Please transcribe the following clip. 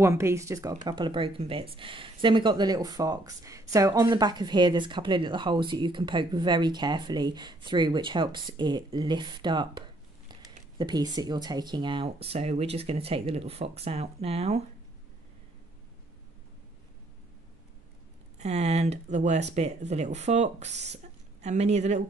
One piece, just got a couple of broken bits. So then we got the little fox. So on the back of here, there's a couple of little holes that you can poke very carefully through, which helps it lift up the piece that you're taking out. So we're just going to take the little fox out now. And the worst bit of the little fox, and many of the little